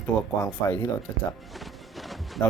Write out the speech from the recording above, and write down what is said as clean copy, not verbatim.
ตัวกวางไฟที่เราจะจับ เรา